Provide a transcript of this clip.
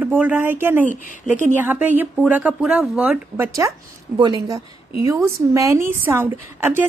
बोल रहा है क्या, नहीं, लेकिन यहाँ पे ये पूरा का पूरा वर्ड बच्चा बोलेगा। Use many sound. अब जैसे